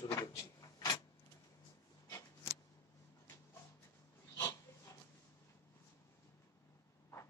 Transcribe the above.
শুরু করছি।